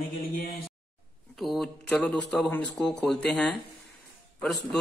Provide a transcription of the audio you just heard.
के लिए। तो चलो दोस्तों अब हम इसको खोलते हैं। पर।